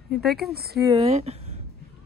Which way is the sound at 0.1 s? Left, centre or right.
Centre.